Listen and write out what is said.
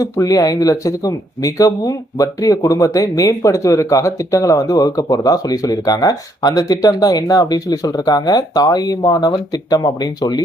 5 லட்சத்துக்கும் மிகவும் வற்றிய குடும்பத்தை மேம்படுத்துவதற்காக திட்டங்களை வந்து வகுக்க போறதா சொல்லியிருக்காங்க. அந்த திட்டம் தான் என்ன அப்படின்னு சொல்லியிருக்காங்க, தாயுமானவன் திட்டம் அப்படின்னு சொல்லி.